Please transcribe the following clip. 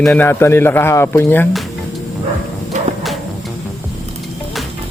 Nanata nila kahapon yan.